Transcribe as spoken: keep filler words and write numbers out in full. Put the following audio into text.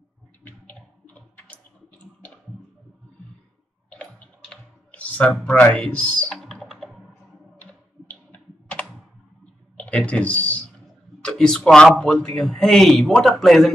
Surprise it is. तो इसको आप बोलते हैं, hey, what a pleasant.